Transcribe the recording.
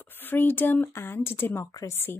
freedom and democracy.